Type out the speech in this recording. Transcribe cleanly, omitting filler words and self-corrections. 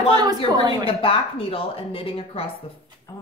You're bringing the back needle and knitting across the.